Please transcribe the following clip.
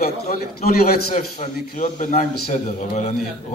תנו לי רצף, אני קריאות ביניים בסדר, אבל אני...